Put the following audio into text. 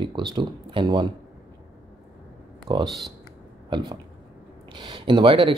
Equals to N1 cos alpha. In the y direction,